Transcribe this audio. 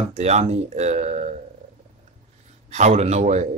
يعني حاول ان هو.